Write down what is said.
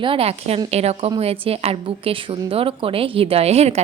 আর এখন এরকম হয়েছে। আর বুকে সুন্দর করে হৃদয়ের।